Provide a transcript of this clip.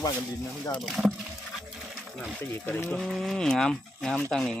ว่านกันดินนะ คุณยายบอก น้ำใส่อีกก็ได้ตัว งาม งามตั้งนี่